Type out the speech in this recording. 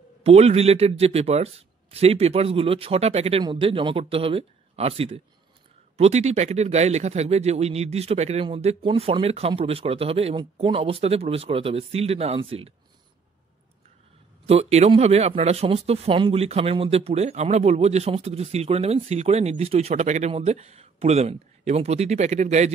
Pole related যে papers, সেই পেপারসগুলো 6টা প্যাকেটের মধ্যে জমা করতে হবে আরসিতে। প্রতিটি প্যাকেটের গায়ে লেখা থাকবে যে ওই নির্দিষ্ট প্যাকেটের মধ্যে কোন ফর্মের খাম প্রবেশ করাতে হবে এবং কোন অবস্থাতে প্রবেশ করাতে হবে, সিল্ড না আনসিল্ড। তো এরমভাবে আপনারা সমস্ত ফর্মগুলি খামের মধ্যে পুরে, আমরা বলবো যে সমস্ত কিছু সিল করে নেবেন, সিল করে নির্দিষ্ট ওই 6টা প্যাকেটের মধ্যে পুরে দেবেন এবং প্রতিটি প্যাকেটের গায়ে।